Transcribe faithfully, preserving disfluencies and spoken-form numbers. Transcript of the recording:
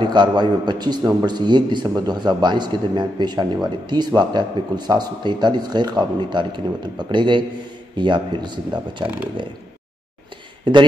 कार्रवाई में पच्चीस नवंबर से एक दिसंबर दो हज़ार बाईस के दरमियान पेश आने वाले तीस वाक़यात में कुल सात सौ तैंतालीस गैर कानूनी तारिकीन वतन पकड़े गए या फिर ज़िंदा बचा लिए गए। इधर।